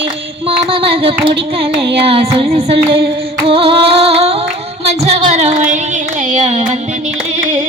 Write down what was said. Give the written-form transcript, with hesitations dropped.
மாமா மக பிடிக்கலையா சொல்லு சொல்லு. ஓ மஞ்ச வர வழி இல்லையா வந்து நில்லு.